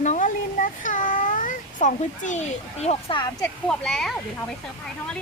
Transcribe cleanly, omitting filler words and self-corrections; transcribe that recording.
น้องอลินนะคะ2พฤศจิปี63 7ขวบแล้ว เดี๋ยวเราไปเซอร์ไพรส์น้องอลิน.